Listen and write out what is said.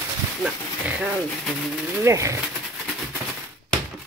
Nou, gaan we weg.